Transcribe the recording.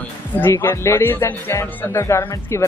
जी के ladies and gents under garments की।